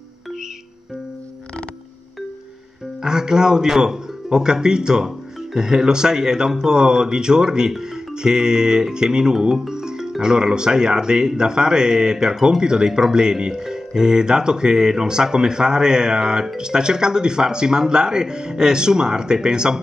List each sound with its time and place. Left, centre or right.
3.0 s speech: centre